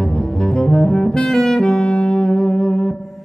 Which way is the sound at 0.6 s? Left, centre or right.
Left.